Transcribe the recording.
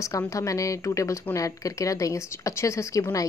कम था, मैंने 2 table spoon add करके ना दही अच्छे से इसकी भुनाई।